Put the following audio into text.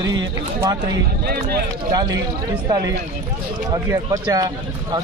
30, 35, 40, 45, 11 50.